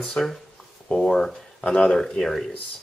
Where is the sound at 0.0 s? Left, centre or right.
Centre.